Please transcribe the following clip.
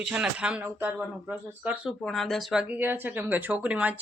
છે ને થામને ઉતારવાનું પ્રોસેસ કરશું. 9:45 વાગી ગયા છે, કેમ કે છોકરી વાંચ.